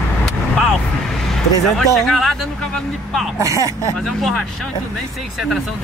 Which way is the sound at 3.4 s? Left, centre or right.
Right.